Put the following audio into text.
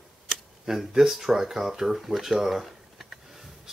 And this tricopter, which